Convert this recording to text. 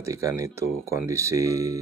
Perhatikan itu kondisi.